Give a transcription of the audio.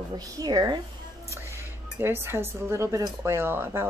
Over here, this has a little bit of oil, about